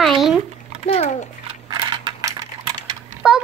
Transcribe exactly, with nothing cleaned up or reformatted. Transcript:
No.